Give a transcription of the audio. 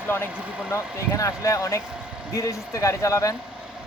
অনেক ঝুঁকিপূর্ণ। তো এখানে আসলে অনেক ধীরে সুস্থে গাড়ি চালাবেন।